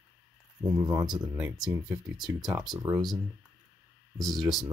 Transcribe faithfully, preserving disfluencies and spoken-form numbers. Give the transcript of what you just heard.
We'll move on to the nineteen fifty-two Topps of Rosen. This is just